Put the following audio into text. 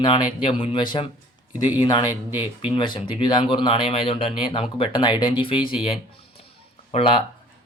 നാണയത്തിന്റെ മുൻവശം, ഇത് ഈ നാണയത്തിന്റെ പിൻവശം. തിരുവിതാംകൂർ നാണയമായതുകൊണ്ട് തന്നെ നമുക്ക് പെട്ടെന്ന് ഐഡൻറ്റിഫൈ ചെയ്യാൻ ഉള്ള.